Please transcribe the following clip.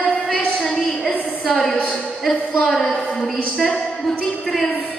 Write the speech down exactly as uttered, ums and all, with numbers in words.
Fashion e Acessórios, a Flora Florista, Boutique treze.